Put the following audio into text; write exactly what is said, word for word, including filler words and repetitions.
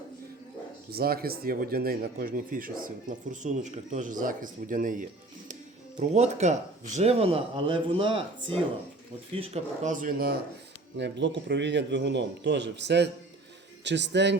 Захист є водяний на кожній фішечці. От на форсуночках теж захист водяний є. Проводка вживана, але вона ціла. От фішка показує на е, блок управління двигуном. Теж все чистенько.